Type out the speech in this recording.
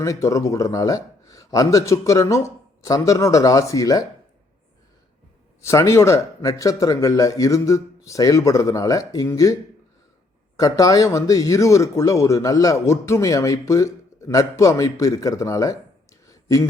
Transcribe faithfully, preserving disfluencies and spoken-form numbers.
தொடர்பு கொள்றதுனால அந்த சுக்கிரனும் சந்திரனோட ராசியில சனியோட நட்சத்திரங்கள்ல இருந்து செயல்படுறதுனால இங்கு கட்டாயம் வந்து இருவருக்குள்ள ஒரு நல்ல ஒற்றுமை அமைப்பு, நட்பு அமைப்பு இருக்கிறதுனால இங்கு.